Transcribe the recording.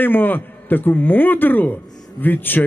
Таку мудру відчайдушну.